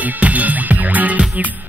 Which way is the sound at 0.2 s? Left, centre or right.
Right.